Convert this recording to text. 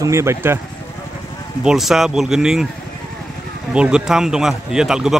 Ni baita bolsa, bolgni, bolgittam donga. Ia dal·gipa.